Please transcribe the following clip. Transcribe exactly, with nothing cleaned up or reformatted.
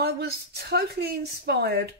I was totally inspired